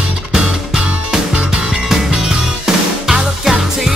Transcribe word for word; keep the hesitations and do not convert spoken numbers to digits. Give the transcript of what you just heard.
I look at